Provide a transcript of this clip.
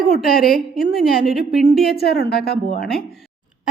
കൂട്ടുകാരെ, ഇന്ന് ഞാനൊരു പിണ്ടിയച്ചാർ ഉണ്ടാക്കാൻ പോവാണേ.